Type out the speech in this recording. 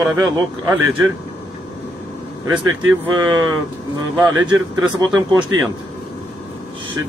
Vor avea loc alegeri, respectiv la alegeri trebuie să votăm conștient. Și